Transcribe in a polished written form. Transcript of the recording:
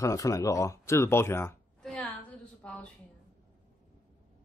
穿哪个啊？这是包裙啊？对呀，这个就是包裙。